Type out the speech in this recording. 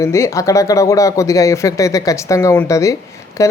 అక్కడక్కడ కూడా కొద్దిగా ఎఫెక్ట్ అయితే ఖచ్చితంగా ఉంటుంది. కానీ.